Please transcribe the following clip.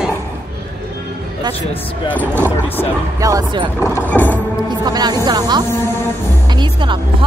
Let's just grab the 137. Yeah, let's do it. He's coming out. He's gonna huff and he's gonna puff.